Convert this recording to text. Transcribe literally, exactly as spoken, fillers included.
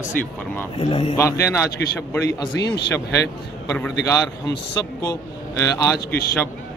नसीब फरमा। वाक़ईन आज की शब बड़ी अजीम शब है। परवरदिगार हम सब को आज की शब।